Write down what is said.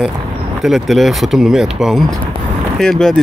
3800 pound. هي البلد.